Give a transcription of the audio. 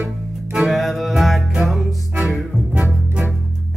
where the light comes through.